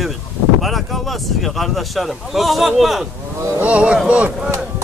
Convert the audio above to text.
Баракалла сизге, къардашларым. Кёп сав болугъуз. Аллагьу акбар.